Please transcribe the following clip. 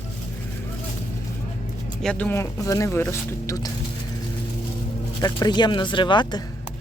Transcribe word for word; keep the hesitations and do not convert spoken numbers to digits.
Я думаю, вони виростуть тут. Так приємно зривати.